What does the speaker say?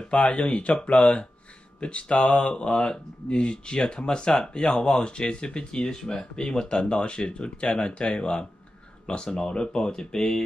Ba 用以chấp lời bây giờ tao 你只要他妈啥，比较好不好这些别记的是嘛？别我等到是就在那在话，老师老了包就被。